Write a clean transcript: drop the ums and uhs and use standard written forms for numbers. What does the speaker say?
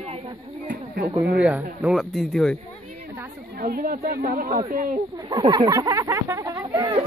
Ko mria nong lap ti ti hoi.